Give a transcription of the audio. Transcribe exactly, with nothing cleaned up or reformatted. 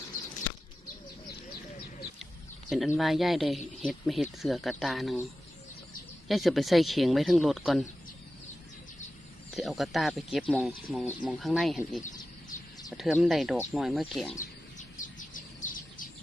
เป็นอันว่ายายได้เฮ็ดมาเฮ็ดเสือกระตาหนึ่ง ยายจะไปใส่เข่งไว้ทั้งรถก่อน จะเอากระตาไปเก็บมองมองมองข้างในหันอีก กระเทือมันได้ดอกหน่อยเมื่อเกี่ยง